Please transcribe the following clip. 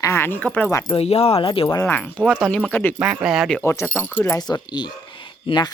นี่ก็ประวัติโดยย่อแล้วเดี๋ยววันหลัง เพราะว่าตอนนี้มันก็ดึกมากแล้ว เดี๋ยวโอ๊ตจะต้องขึ้นไลฟ์สดอีก นะคะ